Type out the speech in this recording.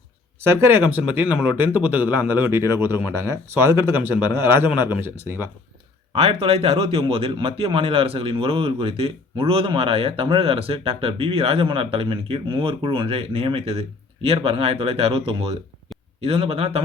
Sarkaria commission பற்றி நம்மளோட 10th புத்தகத்தில் அந்த அளவு டீட்டெயிலாக கொடுத்துருக்க மாட்டாங்க. ஸோ அதுக்கடுத்த கமிஷன் பாருங்கள், ராஜமன்னார் கமிஷன், சரிங்களா? 1969இல் மத்திய மாநில அரசுகளின் உறவுகள் குறித்து முழுவதும் ஆராய தமிழக அரசு doctor PV Rajamannar தலைமையின் கீழ் மூவர் குழு ஒன்றை நியமித்தது. இயர் பாருங்கள், 1969. இது வந்து பார்த்தீங்கன்னா.